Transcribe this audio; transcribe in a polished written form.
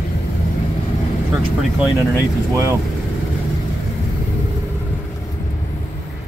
Truck's pretty clean underneath as well.